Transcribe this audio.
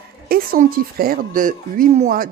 Et son petit frère de 8 mois.